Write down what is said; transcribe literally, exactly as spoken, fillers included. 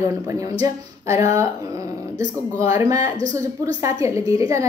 गर्नुपर्ने हुन्छ। र जसको घरमा जसको चाहिँ पुरुष साथीहरूले धेरैजना।